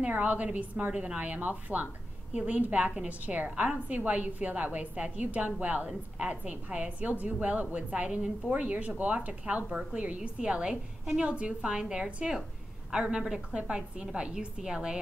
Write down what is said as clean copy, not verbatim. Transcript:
They're all going to be smarter than I am. I'll flunk. He leaned back in his chair. I don't see why you feel that way, Seth. You've done well at St. Pius. You'll do well at Woodside, and in 4 years you'll go off to Cal Berkeley or UCLA, and you'll do fine there, too. I remembered a clip I'd seen about UCLA.